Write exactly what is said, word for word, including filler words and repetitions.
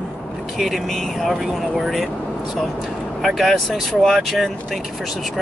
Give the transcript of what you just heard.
The key to me, however you want to word it. So, all right, guys, thanks for watching. Thank you for subscribing.